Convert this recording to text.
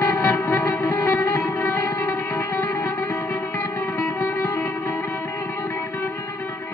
(no speech)